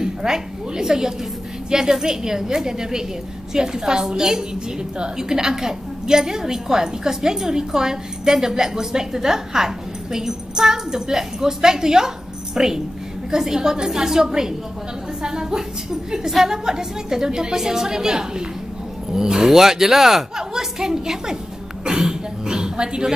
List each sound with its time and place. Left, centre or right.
0.0 s a woman's voice: centre